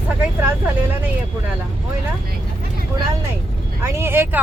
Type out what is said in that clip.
असा काही त्रास झालेला नाहीये कुणाला, होय ना? कुणाला नाही. आणि एक.